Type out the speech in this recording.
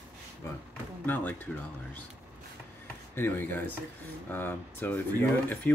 But not like $2. Anyway, guys, so if you